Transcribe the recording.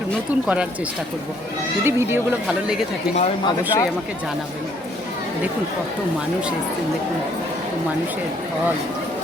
নতুন করার চেষ্টা করব। যদি ভিডিওগুলো ভালো লেগে থাকে অবশ্যই আমাকে জানাবেন। দেখুন কত মানুষ এসছেন, দেখুন কত মানুষের ঢল।